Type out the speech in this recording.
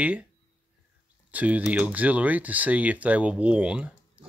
Here to the auxiliary to see if they were worn.